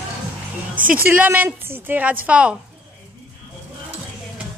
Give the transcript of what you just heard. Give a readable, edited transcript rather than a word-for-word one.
Si tu l'as, man, t'es rendu fort.